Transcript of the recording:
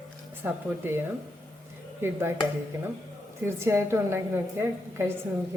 Support ചെയ്യണം, feedback അറിയിക്കണം. തീർച്ചയായിട്ടും ഉണ്ടാക്കി നോക്കിയാൽ, കഴിച്ച് നോക്കിയാൽ.